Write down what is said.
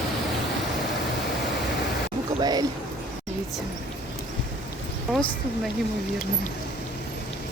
Буковель. Дивіться. Просто неймовірно.